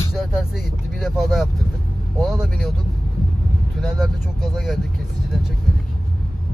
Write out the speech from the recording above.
İşler terse gitti. Bir defa daha yaptırdık. Ona da biniyorduk. Tünellerde çok gaza geldik. Kesiciden çekmedik.